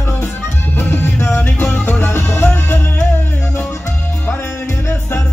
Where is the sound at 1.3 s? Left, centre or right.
Left.